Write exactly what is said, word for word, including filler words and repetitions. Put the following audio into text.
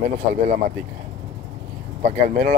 Menos salvé la matica. Para que al menos la